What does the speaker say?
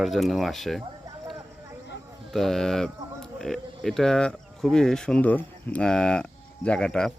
জন্য আসে। তা এটা খুবই সুন্দর জায়গাটা।